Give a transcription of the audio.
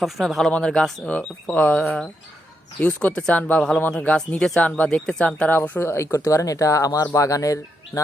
সবসময় ভালো মানের গাছ ইউজ করতে চান বা ভালো মানের গাছ নিতে চান বা দেখতে চান, তারা অবশ্যই এই করতে পারেন। এটা আমার বাগানের না।